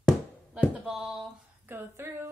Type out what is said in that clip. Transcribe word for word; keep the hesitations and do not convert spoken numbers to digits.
Let the ball go through.